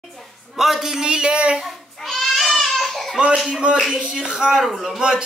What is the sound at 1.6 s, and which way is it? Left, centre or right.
Babbling, centre.